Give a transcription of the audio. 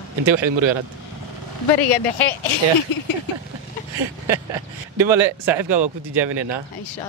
Intee waxay marayaan hadda? Bariga Dhexe. Dhibale, saaxiibkaa waa ku tijaabinaynaa. Insha.